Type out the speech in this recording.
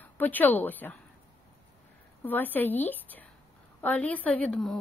Почалося. Вася їсть, а Аліса відмовилася.